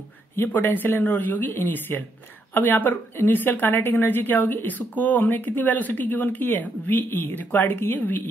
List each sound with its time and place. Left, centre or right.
0.4 s speech: left